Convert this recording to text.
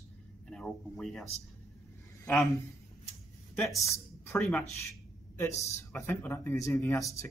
in our Auckland warehouse. That's pretty much it, I think. I don't think there's anything else to